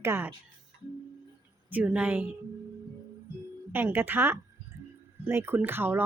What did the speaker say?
กาศ อยู่ใน แอ่งกระทะ ในขุนเขาล้อม